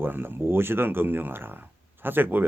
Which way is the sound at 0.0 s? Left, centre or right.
Right.